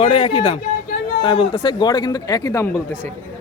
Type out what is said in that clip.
গড়ে একই দাম তাই বলতেছে, গড়ে কিন্তু একই দাম বলতেছে।